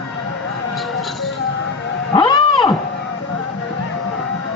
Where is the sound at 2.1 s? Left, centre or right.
Centre.